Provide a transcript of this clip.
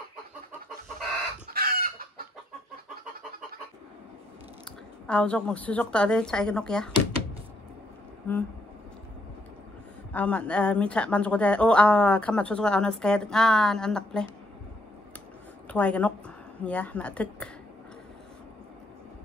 Aojok miksujok da·ode cha·aignok ia. Mi cha·man·jokode, kam matchotjokode aona skaia ding·a, andakple. Toaignok, ia, na·tik.